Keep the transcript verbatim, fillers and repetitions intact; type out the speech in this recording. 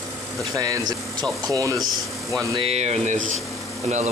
The fans at top corners, one there, and there's another.